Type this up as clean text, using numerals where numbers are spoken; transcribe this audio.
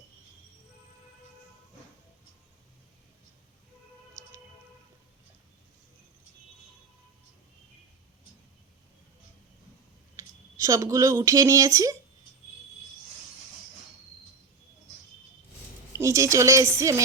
সবগুলো উঠিয়ে নিয়েছি, নিচে চলে এসেছি আমি।